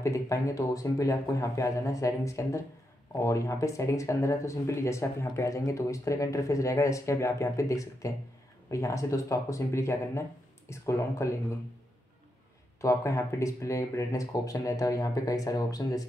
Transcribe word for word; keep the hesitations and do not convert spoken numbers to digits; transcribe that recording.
पे देख पाएंगे। तो सिंपली आपको यहाँ पे आ जाना है सेटिंग्स के अंदर, और यहाँ पे सेटिंग्स के अंदर है तो सिंपली जैसे आप यहाँ पे आ जाएंगे तो इस तरह का इंटरफेस रहेगा, जैसे कि अभी आप यहाँ पे देख सकते हैं। और यहाँ से दोस्तों आपको सिंपली क्या करना है, इसको ऑन कर लेंगे तो आपका यहाँ पे डिस्प्ले ब्राइटनेस का ऑप्शन रहता है और यहाँ पे कई सारे ऑप्शन जैसे।